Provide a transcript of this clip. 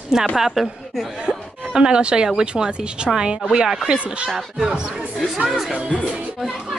Not popping. I'm not going to show you all which ones he's trying. We are Christmas shopping. This smells kind of good.